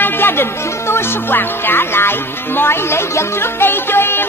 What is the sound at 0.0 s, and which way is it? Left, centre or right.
Music, left.